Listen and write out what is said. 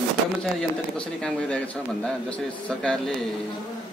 कर्मचारी यन्त्रले कसरी काम गरिरहेको छ भन्दा जसरी सरकारले।